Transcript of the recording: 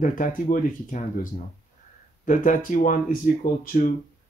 Delta t بۆ یەکێکیان دۆزنەوە. Delta t1 is equal to.